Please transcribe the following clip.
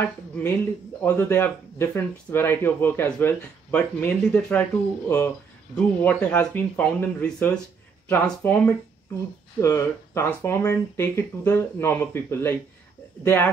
Mainly, although they have different variety of work as well, but mainly they try to do what has been found in research, transform and take it to the normal people. Like they act.